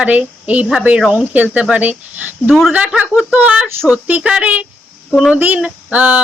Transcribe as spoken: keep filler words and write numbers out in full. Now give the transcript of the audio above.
এইভাবে রং খেলতে পারে। দুর্গা ঠাকুর তো আর সত্যিকারে কোনোদিন।